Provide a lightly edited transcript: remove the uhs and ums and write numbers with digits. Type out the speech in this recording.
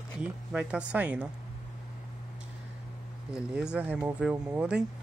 E vai tá saindo. Beleza, removeu o modem.